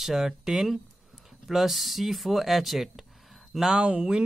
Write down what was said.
10 plus C4H8. Now we